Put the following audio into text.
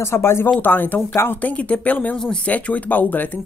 Nossa base e voltar, né? Então o carro tem que ter pelo menos uns 7, 8 baús, galera. Tem que